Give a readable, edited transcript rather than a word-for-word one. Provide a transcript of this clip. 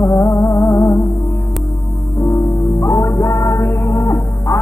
Oh, darling.